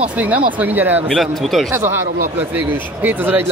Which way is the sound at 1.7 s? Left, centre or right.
Right.